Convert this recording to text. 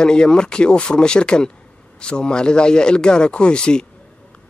Iyo markii uu furmay shirkan, Soomaalida ayaa il gaara ku haysay.